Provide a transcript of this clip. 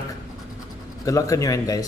Good luck on your end, guys.